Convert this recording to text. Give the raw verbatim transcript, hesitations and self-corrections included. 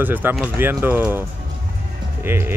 Estamos viendo eh,